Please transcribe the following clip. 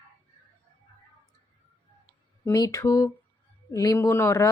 મીઠું, લીંબુનો રસ.